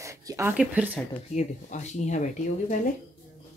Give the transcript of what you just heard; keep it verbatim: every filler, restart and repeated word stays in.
कि आके फिर सेट हो। ये देखो आशी यहाँ बैठी होगी पहले।